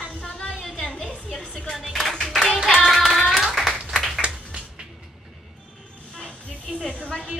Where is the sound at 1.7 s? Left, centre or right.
Centre.